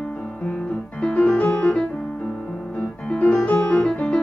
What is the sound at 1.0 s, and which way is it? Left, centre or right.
Music, left.